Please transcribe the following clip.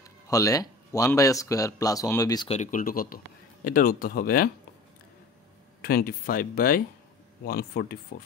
হলে one by square plus one by b square equal to কত? এটার উত্তর হবে 25 by 144।